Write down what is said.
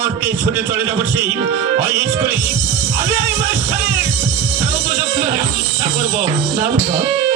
মুহূর্তে ছুটে চলে যাবো সেই ওই স্কুলে। আমি এই মাস্টারের উপযুক্ত ব্যবস্থা করবো। না বাবা।